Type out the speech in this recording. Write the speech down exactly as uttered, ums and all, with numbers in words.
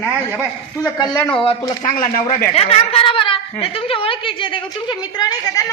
नाही, हे बाय, तुझं कल्याण व्हावा, तुला चांगला नवरा भेटावा. हे काम करा बरं, ते तुमच्या ओळखीचे, ते तुमचे मित्र नाही का, त्यांना.